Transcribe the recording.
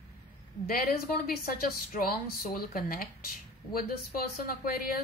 There is going to be such a strong soul connect with this person, Aquarius.